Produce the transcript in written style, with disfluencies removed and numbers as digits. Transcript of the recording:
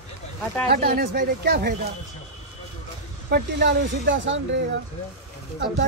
हटाने से पहले क्या फायदा, पट्टी लाल सीधा आसान रहेगा। अब।